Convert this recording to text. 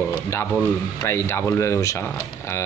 Double, প্রায় double ব্যবসা।